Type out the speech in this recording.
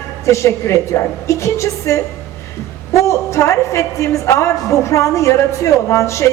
Teşekkür ediyorum. İkincisi, bu tarif ettiğimiz ağır buhranı yaratıyor olan şey.